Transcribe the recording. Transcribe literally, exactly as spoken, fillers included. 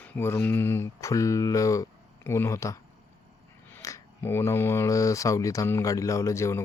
वरून फुल ऊन होता. मग उन्हामुळं सावलीत आणून गाडी लावलं, जेवण.